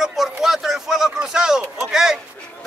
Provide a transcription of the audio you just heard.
Por 4 en fuego cruzado, ¿ok?